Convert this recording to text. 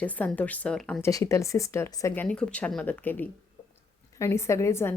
Santosh sir, आमच्या Sheetal sister, सगळ्यांनी खूप छान मदत केली आणि सगळेजण.